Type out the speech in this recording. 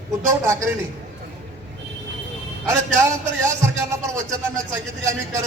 उद्धव ठाकरेंनी. आणि त्यानंतर या सरकारनं पण वचननाम्यात सांगितले की आम्ही.